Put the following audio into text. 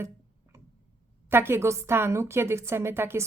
takiego stanu, kiedy chcemy takie